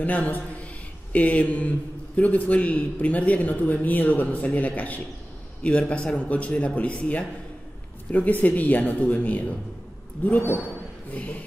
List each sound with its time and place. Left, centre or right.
0.0 s a man's voice: left